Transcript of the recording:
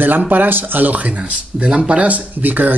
De lámparas halógenas, de lámparas